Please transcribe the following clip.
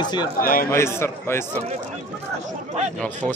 الله يسر الله يسر. الخوت.